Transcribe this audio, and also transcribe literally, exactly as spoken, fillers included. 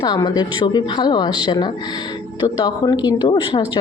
আমাদের ছবি ভালো আসে না। তো তখন কিন্তু।